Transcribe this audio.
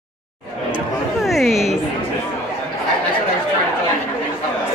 Hi.